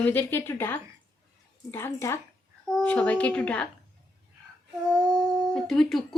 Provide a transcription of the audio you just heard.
মেয়েদেরকে একটু ডাক ডাক ডাক, সবাইকে একটু ডাক। তুমি টুকু।